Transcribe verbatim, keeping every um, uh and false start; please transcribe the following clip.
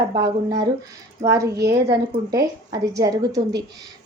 బాగున్నారు. వారు ఏదనుకుంటే అది జరుగుతుంది.